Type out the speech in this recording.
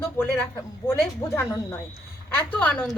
বলে বোঝানোর নয়, এত আনন্দ।